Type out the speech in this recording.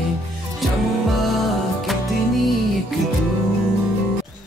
चंबा कितनी एक दूर।